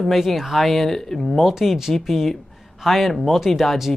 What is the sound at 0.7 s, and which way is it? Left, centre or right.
Speech, centre.